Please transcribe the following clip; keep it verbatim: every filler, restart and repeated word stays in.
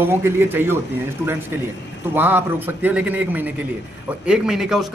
लोगों के लिए चाहिए होती हैं, स्टूडेंट्स के लिए, तो वहाँ आप रुक सकते हो, लेकिन एक महीने के लिए। और एक महीने का उसका।